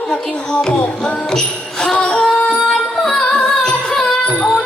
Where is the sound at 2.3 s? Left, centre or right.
Left.